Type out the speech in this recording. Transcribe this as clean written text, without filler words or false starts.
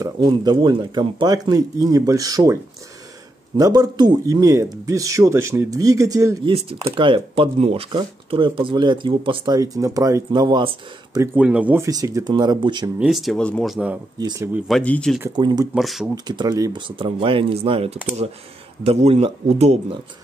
Он довольно компактный и небольшой. На борту имеет бесщеточный двигатель, есть такая подножка, которая позволяет его поставить и направить на вас. Прикольно в офисе, где-то на рабочем месте, возможно, если вы водитель какой-нибудь маршрутки, троллейбуса, трамвая, не знаю, это тоже довольно удобно.